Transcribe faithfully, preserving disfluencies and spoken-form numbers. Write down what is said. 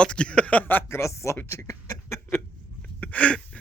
Красавчик.